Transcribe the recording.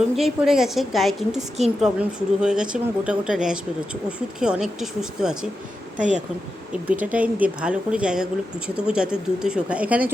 গরম যেই পড়ে গেছে, গায়ে কিন্তু স্কিন প্রবলেম শুরু হয়ে গেছে এবং গোটা গোটা র্যাশ বেরোচ্ছে। ওষুধ খেয়ে অনেকটা সুস্থ আছে, তাই এখন এই বেটাডাইন দিয়ে ভালো করে জায়গাগুলো পুছে দেবো যাতে দ্রুত শোকায়। এখানে।